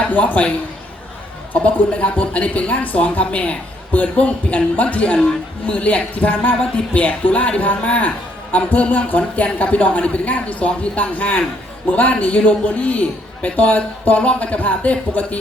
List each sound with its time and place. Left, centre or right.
0.1 s speech: left
1.5 s speech: left